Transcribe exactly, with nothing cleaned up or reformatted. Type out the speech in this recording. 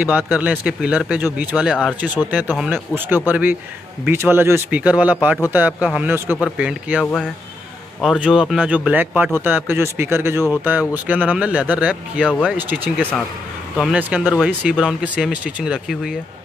बात कर लें इसके पिलर पे जो बीच वाले आर्चिस होते हैं, तो हमने उसके ऊपर भी बीच वाला जो स्पीकर वाला पार्ट होता है आपका, हमने उसके ऊपर पेंट किया हुआ है। और जो अपना जो ब्लैक पार्ट होता है आपके जो स्पीकर के जो होता है, उसके अंदर हमने लेदर रैप किया हुआ है स्टिचिंग के साथ। तो हमने इसके अंदर वही सी ब्राउन की सेम स्टिचिंग रखी हुई है।